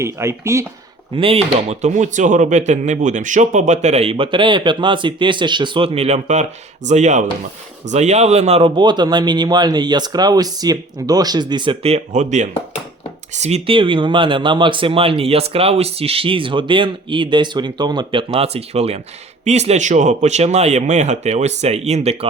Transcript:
IP, невідомо, тому цього робити не будемо. Що по батареї? Батарея 15600 мА заявлено. Заявлена робота на мінімальній яскравості до 60 годин. Світив він в мене на максимальній яскравості 6 годин і десь орієнтовно 15 хвилин. Після чого починає мигати ось цей індикатор.